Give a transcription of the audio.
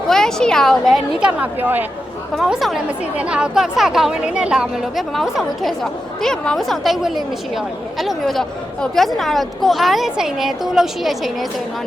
ပွဲရှိတာကိုလည်းအနီးကမှပြောတယ်ဗမာဝတ်ဆောင်လည်းမစီစဉ်ထားဘူး။ကော့စခေါင်းဝင်လေးနဲ့လာမလို့ပြဗမာဝတ်ဆောင်ဝတ်ခဲ့ဆိုတော့သူကဗမာဝတ်ဆောင်တိတ်ဝတ်လေးမရှိတော့လေ။အဲ့လိုမျိုးဆိုဟိုပြောချင်တာကတော့ကိုအားတဲ့ချိန်နဲ့သူ့လို့ရှိတဲ့ချိန်နဲ့ဆိုရင်တော့။